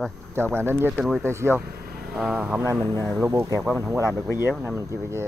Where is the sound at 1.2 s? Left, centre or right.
Right.